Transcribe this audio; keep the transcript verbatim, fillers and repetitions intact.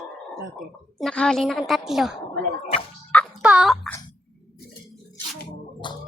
Bakit? Nakahuli na kang tatlo. Malalaki. Apo!